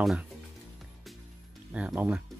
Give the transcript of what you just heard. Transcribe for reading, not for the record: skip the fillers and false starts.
Nè. Nè, bông nè.